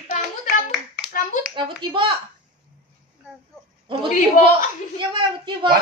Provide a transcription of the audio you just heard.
Rambut, rambut, rambut. Rambut kibo. Rambut kibo. Iya mah rambut kibo.